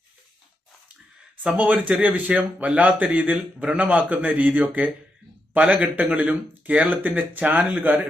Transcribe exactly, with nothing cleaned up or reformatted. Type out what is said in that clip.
സംഭവം ഒരു ചെറിയ വിഷയം വല്ലാത്ത രീതിയിൽ വ്രണമാക്കുന്ന രീതിയൊക്കെ പല ഘട്ടങ്ങളിലും കേരളത്തിന്റെ ചാനലുകാർ.